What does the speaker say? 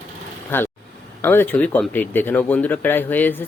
হালকা। আমাদের ছবি কমপ্লিট, দেখে নাও বন্ধুরা, প্রায় হয়ে এসেছে।